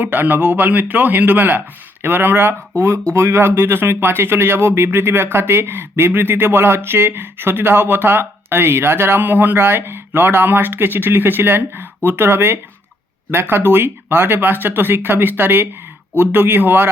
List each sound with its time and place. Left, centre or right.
0.0 s speech: right